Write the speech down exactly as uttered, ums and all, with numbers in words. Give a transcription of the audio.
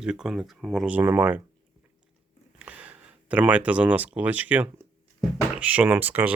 Підвіконник, морозу немає. Тримайте за нас кулачки. Що нам скаже?